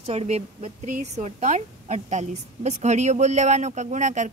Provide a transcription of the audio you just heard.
16 2 32, 16 3 48. બસ ઘડીઓ બોલ લેવાનો કા ગુણાકાર.